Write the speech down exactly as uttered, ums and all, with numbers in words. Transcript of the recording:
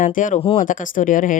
ಅಂತ ಅವರು ಹ್ಞೂ ಅಂತ ಕಸ್ತೂರಿ ಅವರು.